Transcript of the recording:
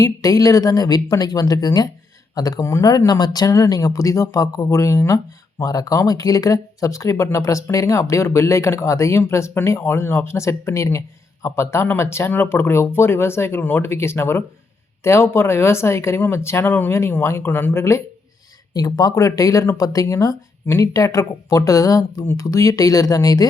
Taylor தாங்க விற்பனைக்கு வந்திருக்குங்க. அதுக்கு முன்னாடி நம்ம சேனலை நீங்கள் புதிதாக பார்க்கக்கூடியீங்கன்னா மறக்காமல் கீழே இருக்கிற சப்ஸ்கிரைப் பட்டனை ப்ரெஸ் பண்ணிடுங்க. அப்படியே ஒரு பெல் ஐக்கானுக்கு அதையும் ப்ரெஸ் பண்ணி ஆல் ஆப்ஷனை செட் பண்ணிடுங்க. அப்போ தான் நம்ம சேனலில் போடக்கூடிய ஒவ்வொரு விவசாயிகளும் நோட்டிஃபிகேஷன் வரும். தேவைப்படுற விவசாய கருவிகளும் நம்ம சேனல் மூலியமாக நீங்கள் வாங்கிக்கணும் நண்பர்களே. நீங்கள் பார்க்கக்கூடிய டெய்லர்னு பார்த்தீங்கன்னா மினி டிராக்டர் போட்டது தான், புதிய டெய்லர் தாங்க இது.